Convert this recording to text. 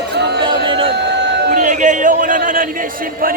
죽음 다음에는 우리에게 영원한 하나님의 심판이.